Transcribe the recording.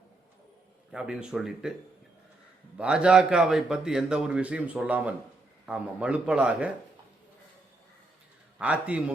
அப்படின்னு சொல்லிட்டு பாஜகவை பற்றி எந்த ஒரு விஷயம் சொல்லாமல், ஆமாம், மழுப்பலாக அதிமுக.